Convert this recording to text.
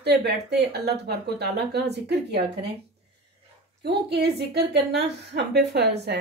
बैठते अल्लाह तबारक व तआला का जिक्र किया करें, क्योंकि जिक्र करना हम पे फ़र्ज़ है।